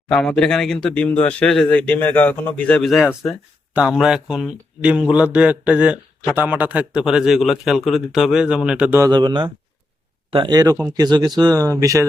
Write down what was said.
তা আমাদের এখানে কিন্তু ডিম দেওয়া শেষ, এই যে ডিমের গা এখনো ভিজা ভিজাই আছে। তা আমরা এখন ডিমগুলা দু একটা যে ফাটা মাটা থাকতে পারে যেগুলো খেয়াল করে দিতে হবে, যেমন এটা দেওয়া যাবে না। তা এরকম কিছু কিছু বিষয়।